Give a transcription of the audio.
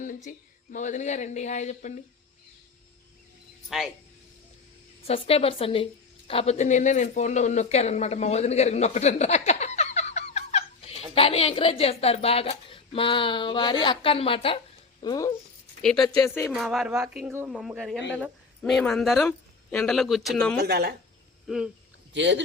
నుంచి మా వదిన గారండి, హాయ్ చెప్పండి. హాయ్. సబ్స్క్రైబర్స్ అండి. కాకపోతే నేను ఫోన్లో నొక్కాను అనమాట, మా వదిన గారికి నొక్కటం రాక. కానీ ఎంకరేజ్ చేస్తారు బాగా. మా వారి అక్క అనమాట. ఇటు వచ్చేసి మా వారి వాకింగ్, మా అమ్మగారి ఎండలో, మేమందరం ఎండలో కూర్చున్నాము. చేతులు.